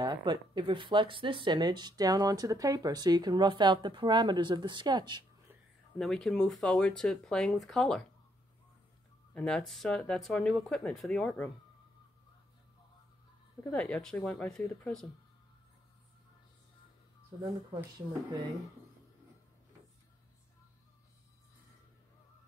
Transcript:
But it reflects this image down onto the paper, so you can rough out the parameters of the sketch. And then we can move forward to playing with color. And that's our new equipment for the art room. Look at that, you actually went right through the prism. So then the question would be,